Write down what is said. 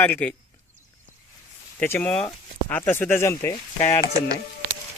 बारीक आहे, त्याच्यामुळं आतासुद्धा जमते, काय अडचण नाही.